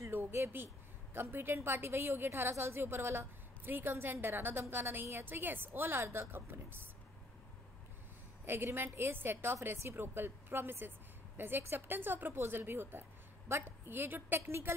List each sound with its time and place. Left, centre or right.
0.0 s a woman's voice: right
8.7 s a woman's voice: right